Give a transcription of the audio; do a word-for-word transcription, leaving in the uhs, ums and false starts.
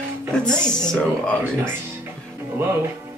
That's so obvious. Nice. Hello?